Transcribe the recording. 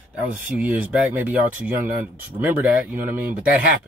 That was a few years back. Maybe y'all too young to remember that, you know what I mean? But that happened.